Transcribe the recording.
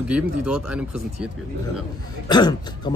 Geben, die dort einem präsentiert wird. Ja.